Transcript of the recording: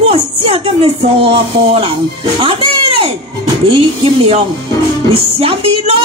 我是正港的查埔人。啊你咧，李金良，你啥物？